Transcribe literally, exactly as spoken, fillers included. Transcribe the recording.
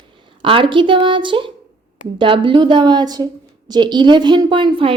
আর কি দেওয়া আছে? ডাব্লু দেওয়া আছে যে eleven point five.